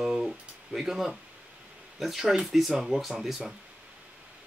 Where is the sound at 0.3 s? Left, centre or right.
Centre.